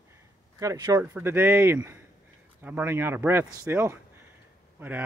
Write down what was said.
Cut it short for today, and I'm running out of breath still. But